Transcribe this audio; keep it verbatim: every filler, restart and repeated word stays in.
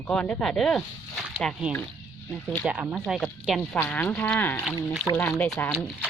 ก่อนเด้อค่ะ เด้อ ตากแห้งแม่ซูจะเอามาใส่กับแกนฝางค่ะ อันนี้แม่ซูล้างได้สาม